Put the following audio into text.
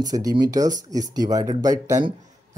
Centimeters is divided by 10.